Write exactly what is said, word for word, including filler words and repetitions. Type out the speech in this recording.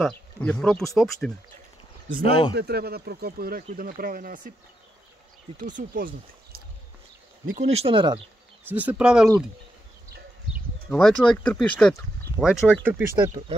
Je propust opštine. Znaju gde treba da prokopaju reku i da naprave nasip i tu su upoznati. Niko ništa ne radi. Svi se prave ludi. Ovaj čovjek trpi štetu. Ovaj čovjek trpi štetu.